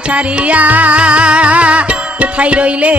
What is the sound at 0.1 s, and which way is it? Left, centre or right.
Music, right.